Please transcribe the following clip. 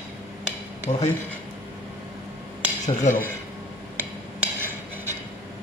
وأروح إيه شغال اهو.